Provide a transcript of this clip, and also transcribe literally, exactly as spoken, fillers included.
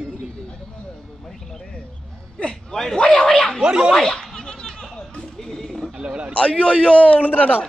ஐயோ ஐயோ விழுந்துட்டாடா.